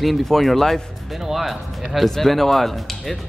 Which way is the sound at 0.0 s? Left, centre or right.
Centre.